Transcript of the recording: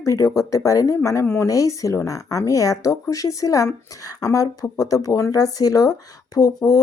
Video করতে পারিনি, মানে মনেই ছিল না। আমি এত খুশি ছিলাম, আমার ফুফাতো বোনরা ছিল, ফুপু।